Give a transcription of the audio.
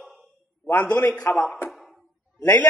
વાંધો નહીં, ખાવા લઈ લે.